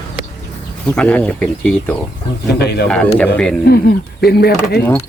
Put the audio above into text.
มันอาจจะเป็นสี่ตัว จังใดแล้ว อาจจะเป็น เป็นแบบไหน เนาะ